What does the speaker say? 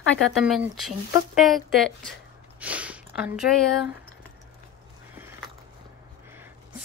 I got the matching book bag that Andrea.